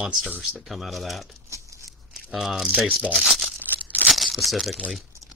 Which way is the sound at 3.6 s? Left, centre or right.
Right.